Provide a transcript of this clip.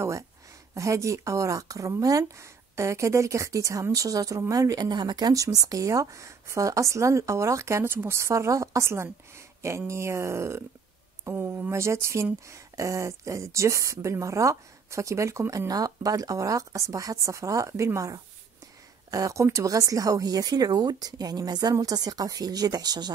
هذه أوراق الرمان كذلك خديتها من شجرة رمان لأنها ما كانتش مسقية، فأصلا الأوراق كانت مصفرة أصلا، يعني وما جات فين تجف بالمرة، فكيبان لكم أن بعض الأوراق أصبحت صفراء بالمرة. قمت بغسلها وهي في العود، يعني مازال ملتصقة في الجذع الشجرة.